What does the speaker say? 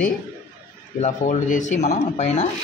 ఇలా ఫోల్డ్ చేసి మనం పైన.